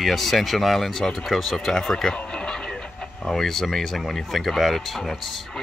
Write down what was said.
The Ascension Islands off the coast of Africa. Always amazing when you think about it. That's